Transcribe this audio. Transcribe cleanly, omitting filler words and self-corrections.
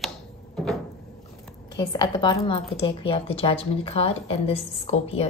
Okay, so at the bottom of the deck, we have the Judgment card and this Scorpio